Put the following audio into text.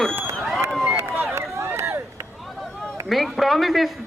మీకు ప్రామిస్.